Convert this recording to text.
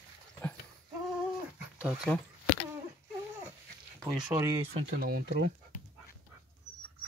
Uitați-o. Puișorii ei sunt înăuntru.